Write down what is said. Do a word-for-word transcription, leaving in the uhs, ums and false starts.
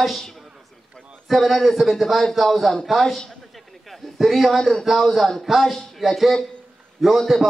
Cash, seven hundred seventy-five thousand cash, three hundred thousand cash ya check yote.